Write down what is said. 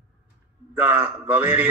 Da Valerije.